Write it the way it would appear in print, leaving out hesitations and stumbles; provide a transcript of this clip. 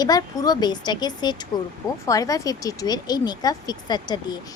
এবার পুরো বেসটাকে সেট করব ফরএভার 52 এর এই মেকআপ ফিক্সারটা দিয়ে।